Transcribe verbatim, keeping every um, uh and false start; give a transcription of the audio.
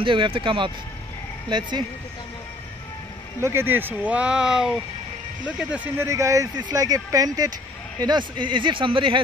There we have to come up. Let's see. Look at this. Wow. Look at the scenery, guys. It's like a painted, you know, as if somebody has.